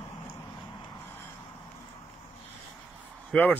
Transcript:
Whoever's